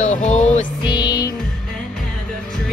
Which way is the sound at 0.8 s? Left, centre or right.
Centre.